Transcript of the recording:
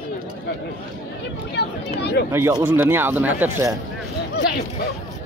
Yoh u sendania tu na tep se.